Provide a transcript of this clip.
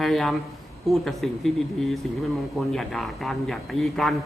ยายามพูดแต่สิ่งที่ดีๆ สิ่งที่เป็นมงคลอย่าด่ากัน อย่าตีกัน